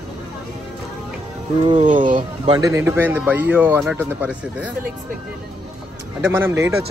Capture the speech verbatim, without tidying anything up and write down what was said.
బండి నిండిపోయింది బయ్యో అన్నట్టుంది పరిస్థితి. అంటే మనం లేట్ వచ్చాం.